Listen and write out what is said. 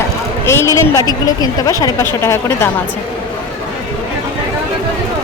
এই লিলেন বাটিকগুলো কিন্তু আবার 550 টাকা করে দাম আছে।